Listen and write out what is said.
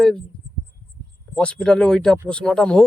হসপিটালে ওইটা পোস্টমর্টম হোক।